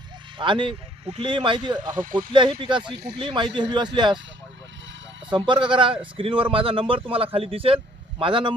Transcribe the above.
आणि कुठलीही माहिती, कुठल्याही पिकाची कुठलीही माहिती हवी असल्यास संपर्क करा. स्क्रीनवर माझा नंबर तुम्हाला खाली दिसेल. माझा नंबर.